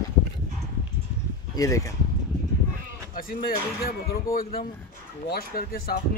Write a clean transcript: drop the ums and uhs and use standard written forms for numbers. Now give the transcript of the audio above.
ये देखें। असीम भाई, अभी क्या बकरों को एकदम वॉश करके साफ।